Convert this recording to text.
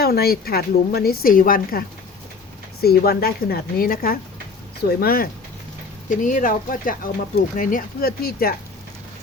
ในถาดหลุมวันนี้ 4 วันค่ะ 4 วันได้ขนาดนี้นะคะ สวยมาก ทีนี้เราก็จะเอามาปลูกในเนี้ยเพื่อที่จะ